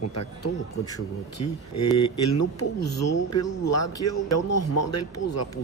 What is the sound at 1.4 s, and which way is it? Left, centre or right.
Speech, left.